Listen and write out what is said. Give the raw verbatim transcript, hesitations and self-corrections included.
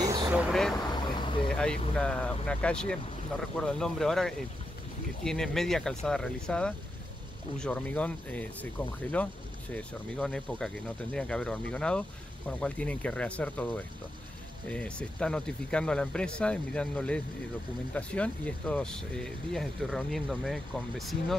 Sobre, este, hay una, una calle, no recuerdo el nombre ahora, eh, que tiene media calzada realizada, cuyo hormigón eh, se congeló, se, se hormigó en época que no tendrían que haber hormigonado, con lo cual tienen que rehacer todo esto. Eh, se está notificando a la empresa, enviándoles eh, documentación, y estos eh, días estoy reuniéndome con vecinos.